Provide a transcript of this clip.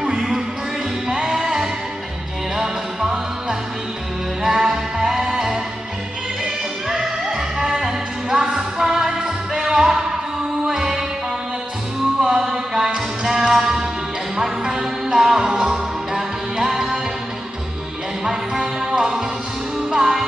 We were pretty mad, thinking of the fun that we could have had. And then to our surprise, they walked away from the two other guys. Now me and my friend are walking down the alley. Me and my friend walking two by.